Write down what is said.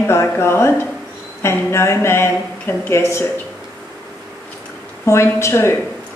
By God, and no man can guess it. Point 2.